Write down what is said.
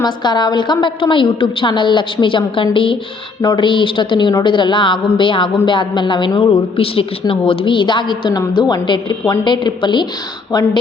ನಮಸ್ಕಾರ, welcome back to my YouTube channel Lakshmi Jamkhandi. ನೋಡ್ರಿ, ಇಷ್ಟೊತ್ತು ನೀವು ನೋಡಿದ್ರಲ್ಲ ಆಗುಂಬೆ. ಆಗುಂಬೆ ಆದಮೇಲೆ ನಾವೇನು ಉಡುಪಿ ಶ್ರೀಕೃಷ್ಣಗೆ ಹೋದ್ವಿ. ಇದಾಗಿತ್ತು ನಮ್ಮದು one day trip. One day ಟ್ರಿಪ್ಪಲ್ಲಿ one day.